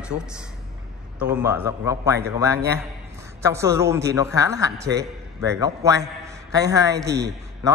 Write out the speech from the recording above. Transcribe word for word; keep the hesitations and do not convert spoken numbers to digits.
Chút tôi mở rộng góc quay cho các bác nhé. Trong showroom thì nó khá là hạn chế về góc quay. Cái hai thì nó.